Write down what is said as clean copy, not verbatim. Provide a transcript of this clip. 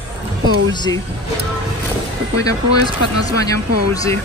Поузи. Какой-то поезд под названием Поузи.